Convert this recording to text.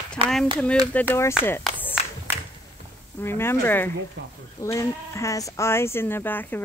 Time to move the Dorsets. Remember, Lynn has eyes in the back of